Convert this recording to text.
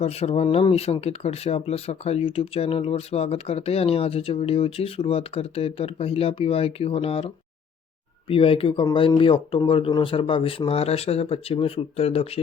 तर सर्वांना मी संकेत खडसे आपलं सखा यूट्यूब चॅनलवर स्वागत करते आणि आजच्या व्हिडिओची सुरुवात करते. तर पहिला PYQ होणार PYQ combine B October 2022. महाराष्ट्राच्या पश्चिमेस उत्तर दक्षिण.